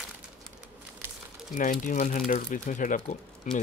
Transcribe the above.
19,100 rupees में set आपको मिल।